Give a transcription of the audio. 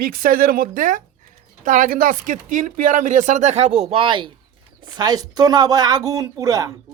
Big সাইজের মধ্যে তারা কিন্তু আজকে 3 পেয়ার আমি রেসার দেখাবো ভাই। সাইজ তো না ভাই, আগুন পুরা।